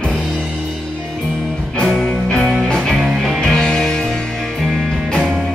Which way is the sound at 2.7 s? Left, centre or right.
Centre.